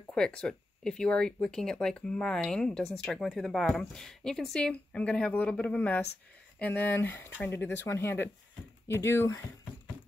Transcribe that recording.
Quick, so if you are wicking it like mine, it doesn't start going through the bottom. You can see I'm going to have a little bit of a mess, and then trying to do this one-handed, you do